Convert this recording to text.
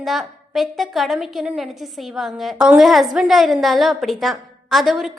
பெத்த கடமைக்குன்னு நினைச்சு செய்வாங்க. அவங்க ஹஸ்பண்டா இருந்தாலும் அப்படித்தான். அதை ஒரு